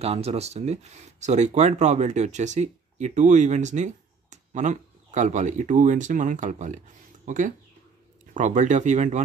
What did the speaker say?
Answer వస్తుంది. So required probability వచ్చేసి ఈ టూ ఈవెంట్స్ని మనం కలపాలి, ఈ టూ ఈవెంట్స్ని మనం కలపాలి. Okay, probability of event 1.